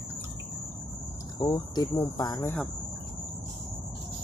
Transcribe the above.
โอ้ ติดมุมปากเลยครับ